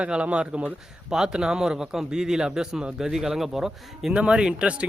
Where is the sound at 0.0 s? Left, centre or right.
Right.